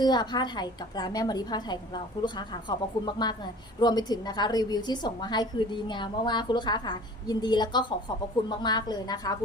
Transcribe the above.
สื้อผ้าไทยกับร้านแม่มะลิผ้าไทยของเราคุณลูกค้าค่ะขอบพระคุณมากๆเลยรวมไปถึงนะคะ รีวิวที่ส่งมาให้คือดีงามมากๆคุณลูกค้าค่ะยินดีแล้วก็ขอขอบพระคุณมากๆเลยนะคะ